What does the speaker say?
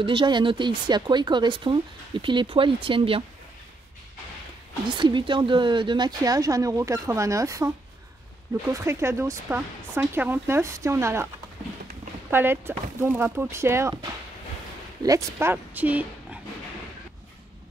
Déjà, il y a noté ici à quoi il correspond. Et puis les poils, ils tiennent bien. Distributeur de maquillage, 1,89 €. Le coffret cadeau spa, 5,49 €. Tiens, on a la palette d'ombre à paupières. Let's party!